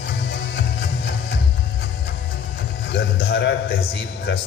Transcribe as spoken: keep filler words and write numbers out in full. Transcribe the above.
गंधारा तहजीब का।